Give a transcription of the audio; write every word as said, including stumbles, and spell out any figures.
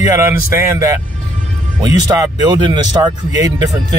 You gotta understand that when you start building and start creating different things,